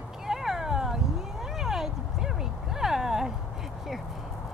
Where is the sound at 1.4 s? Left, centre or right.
Centre.